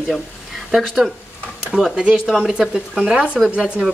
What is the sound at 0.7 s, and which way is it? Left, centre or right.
Speech, centre.